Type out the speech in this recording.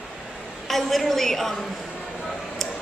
I literally,